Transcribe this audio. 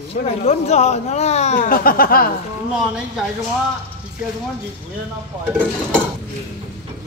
Sẽ phải luôn rồi nó là. Nó này chạy cho nó, thì kia chúng nó gì cũng nó bỏ.